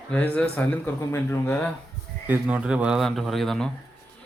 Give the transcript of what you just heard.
Guys, ಸಾಲಿಂದ ಕರ್ಕೊಂಬನ್ರಿ ಅವಂಗ. ಇದು ನೋಡ್ರಿ, ಬರದನ್ರಿ ಹೊರಗಿದಾನು.